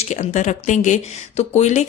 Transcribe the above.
के अंदर रख देंगे तो कोयले।